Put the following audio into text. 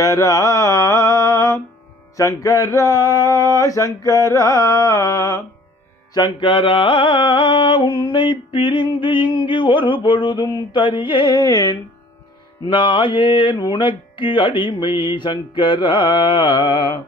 சங்கரா சங்கரா சங்கரா சங்கரா உன்னை பிரிந்து இங்கு ஒரு பொழுதும் தரியேன், நாயேன் உனக்கு அடிமை சங்கரா.